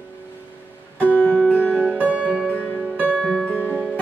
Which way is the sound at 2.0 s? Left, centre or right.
Centre.